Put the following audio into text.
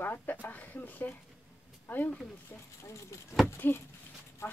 Хэн блэ? Оюун хэн блэ? Оюн хэлээ. Тий.